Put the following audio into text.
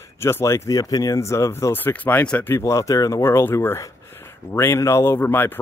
Just like the opinions of those fixed mindset people out there in the world who were raining all over my